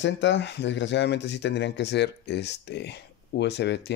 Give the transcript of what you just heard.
Desgraciadamente sí tendrían que ser USB.